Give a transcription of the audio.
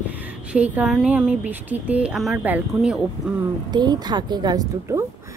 সেই কারণে আমি বৃষ্টিতে আমার ব্যালকনি তেই থাকে গাছ দুটো।